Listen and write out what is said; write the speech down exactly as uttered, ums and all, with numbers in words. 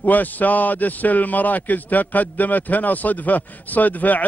وسادس المراكز. تقدمت هنا صدفة صدفة.